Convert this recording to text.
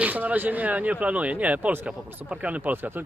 Co na razie nie planuję. Nie, Polska po prostu, parkruny Polska. Tylko